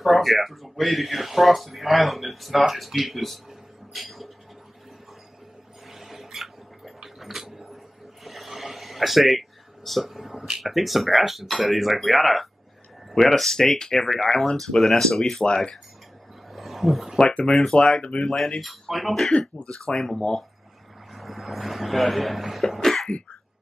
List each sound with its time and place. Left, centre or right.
0.0 s speech: centre
5.9 s a sound: centre
10.6 s speech: centre
16.5 s roaring cats: centre
17.2 s speech: left
17.5 s speech: centre
17.7 s speech: left
18.6 s speech: centre
21.1 s speech: centre
22.8 s cough: centre